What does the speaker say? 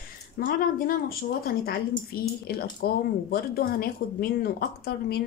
النهارده عندنا نشاط هنتعلم فيه الأرقام، وبرده هناخد منه أكتر من.